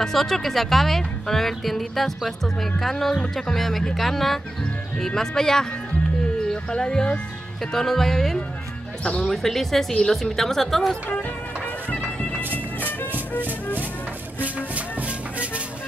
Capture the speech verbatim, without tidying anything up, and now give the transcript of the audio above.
Las ocho que se acabe, van a ver tienditas, puestos mexicanos, mucha comida mexicana y más para allá. Y ojalá Dios que todo nos vaya bien. Estamos muy felices y los invitamos a todos.